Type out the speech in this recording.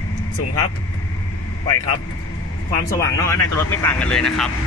สูงครับ ปล่อยครับ ความสว่างนอกและในตัวรถไม่ต่างกันเลยนะครับ